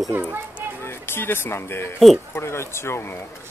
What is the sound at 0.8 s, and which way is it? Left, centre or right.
Speech, left.